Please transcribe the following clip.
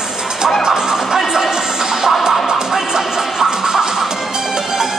Hands up! Hands up!